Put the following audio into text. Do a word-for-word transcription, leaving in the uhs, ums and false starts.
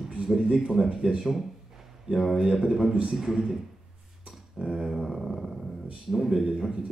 Puisses valider que ton application, il n'y a, a pas de problème de sécurité. Euh, sinon, ben, il y a des gens qui